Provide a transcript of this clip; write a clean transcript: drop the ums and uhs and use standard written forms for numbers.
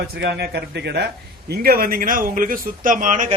வச்சிருக்காங்க கருப்பட்டி கடை. இங்க வந்தீங்கன்னா உங்களுக்கு சுத்தமான.